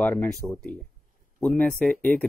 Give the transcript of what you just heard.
Requirements होती है। उनमें से एक।